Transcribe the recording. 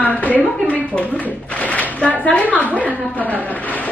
Creemos que es mejor, no sé. Salen más buenas las patatas.